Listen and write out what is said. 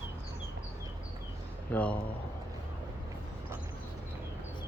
야.